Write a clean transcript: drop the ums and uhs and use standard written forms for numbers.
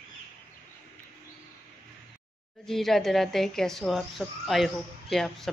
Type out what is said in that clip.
जी राधे राधे, कैसे हो आप सब? I hope कि आप सब।